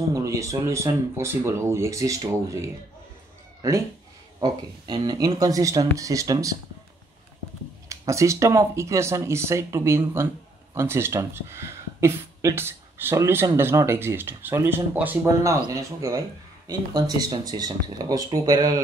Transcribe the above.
શું મળવું જોઈએ? સોલ્યુશન પોસિબલ હોવું જોઈએ, એક્ઝિસ્ટ હોવું જોઈએ. Ready? Okay. And inconsistent systems. A system of equation is said to be inconsistent if its solution does not exist. Solution possible ના હોય તેને શું કહેવાય? Inconsistent system. Suppose two parallel.